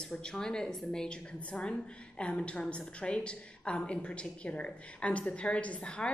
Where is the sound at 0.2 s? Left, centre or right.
Centre.